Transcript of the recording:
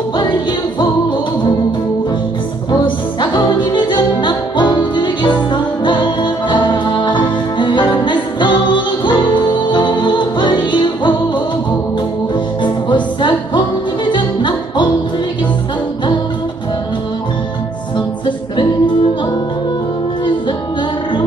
Боевому сквозь огонь ведет на подвиги солдата. Верность долгу боевому сквозь огонь ведет на подвиги солдата. Солнце скрылось за горой.